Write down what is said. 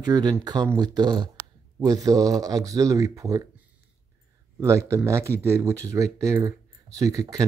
Didn't come with the auxiliary port like the Mackie did, which is right there, so you could